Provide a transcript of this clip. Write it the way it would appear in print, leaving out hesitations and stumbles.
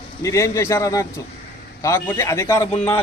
మీరేం చేశారు అనొచ్చు. కాకపోతే అధికారం ఉన్నా.